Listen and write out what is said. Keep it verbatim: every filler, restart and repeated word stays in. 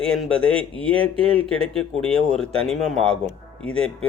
என்பது இயற்கையில் கிடைக்கக்கூடிய ஒரு தனிமம் ஆகும். இதை.